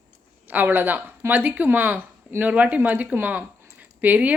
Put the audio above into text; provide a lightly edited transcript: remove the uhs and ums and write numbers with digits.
அவ்வளோதான். மதிக்குமா? இன்னொரு வாட்டி மதிக்குமா? பெரிய.